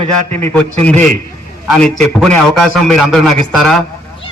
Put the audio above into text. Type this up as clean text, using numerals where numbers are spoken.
Majority మీకు వచ్చింది అని చెప్పుకునే అవకాశం మీరు అందరూ నాకు ఇస్తారా?